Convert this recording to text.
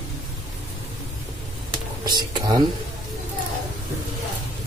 Bersihkan.